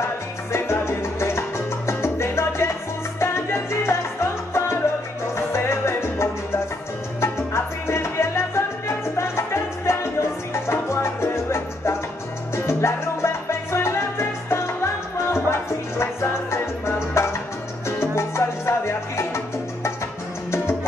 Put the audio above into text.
Se caliente. De noche sus callecitas con farolitos se ven bonitas. Afinen bien las orquestas que este año sí vamos a reventar. La rumba empezó en la sexta, vamos a Juancito esa remata. Con salsa de aquí.